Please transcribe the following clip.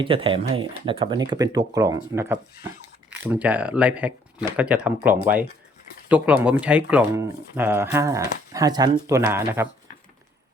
จะแถมให้นะครับ อันนี้ก็เป็นตัวกล่องนะครับ ผมจะไล่แพ็คนะก็จะทำกล่องไว้ ตัวกล่องผมใช้กล่อง ห้าชั้นตัวหนานะครับ